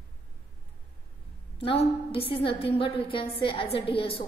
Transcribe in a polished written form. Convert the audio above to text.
Now this is nothing but we can say as a DSO.